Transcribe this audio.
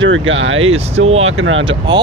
Guy is still walking around to all